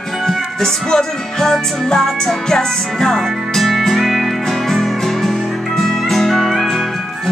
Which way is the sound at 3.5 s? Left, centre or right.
Centre.